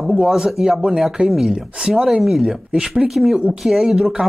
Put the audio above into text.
Sabugosa e a boneca Emília. Senhora Emília, explique-me o que é hidrocarboneto.